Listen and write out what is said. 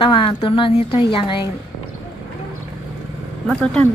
Tao mà tụi nó như thời gian này mất tôi.